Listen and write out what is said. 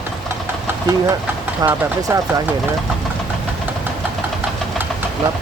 จริงฮะผ่าแบบไม่ทราบสาเหตุนะ รับ